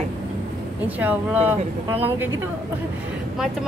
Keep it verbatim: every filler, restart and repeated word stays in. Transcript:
Insya Allah. Kalau ngomong kayak gitu macem.